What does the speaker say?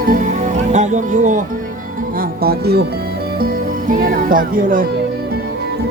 โยมยูโอ ต่อคิว ต่อคิวเลย